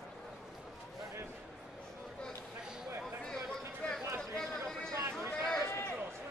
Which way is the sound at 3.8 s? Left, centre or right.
Centre.